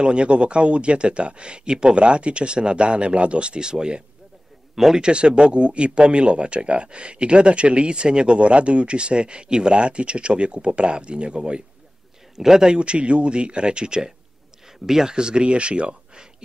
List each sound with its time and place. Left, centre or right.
0.0 s speech: right
2.0 s speech: right
4.7 s speech: centre
5.0 s speech: right
12.4 s speech: centre
12.7 s speech: right
14.9 s speech: centre
15.1 s speech: right